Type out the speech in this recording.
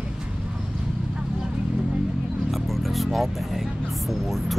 I brought a small bag for